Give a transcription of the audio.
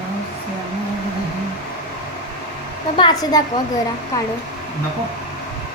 बाबा, असं दाखवा गरा काढ. नको.